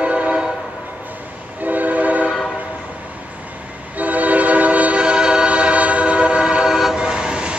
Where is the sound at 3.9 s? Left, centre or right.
Right.